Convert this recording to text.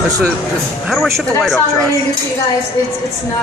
How do I shut the light off, Josh? Song I'm going to do for you guys, it's not.